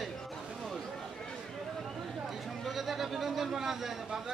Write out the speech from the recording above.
এই সম্পর্কে তো একটা বিনোদন বানা যায়।